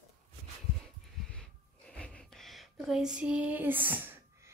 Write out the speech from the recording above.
तो गाइस ये इस।